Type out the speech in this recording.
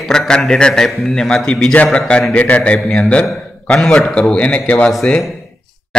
પ્રકારની ડેટા ટાઈપમાંથી બીજા પ્રકારની ડેટા ટાઈપની અંદર કન્વર્ટ કરવું, એને કહેવાશે.